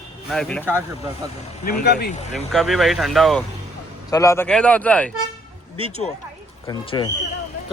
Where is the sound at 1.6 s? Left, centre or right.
Left.